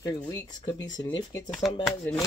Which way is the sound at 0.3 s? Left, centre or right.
Centre.